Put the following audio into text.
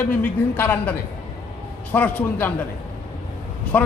Immigration কার আন্ডারে? স্বরাষ্ট্রমন্ত্রীর আন্ডারে।